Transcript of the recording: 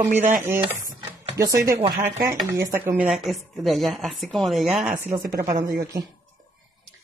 Comida es, yo soy de Oaxaca y esta comida es de allá, así como de allá, así lo estoy preparando yo aquí.